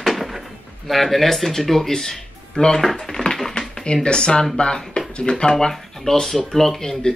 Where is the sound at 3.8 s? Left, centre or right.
Left.